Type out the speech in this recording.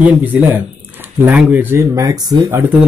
டிஎன்பிஎஸ்சியில் language, maths, அடுத்தது.